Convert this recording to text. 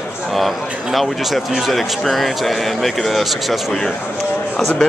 Now we just have to use that experience and make it a successful year. How's it been?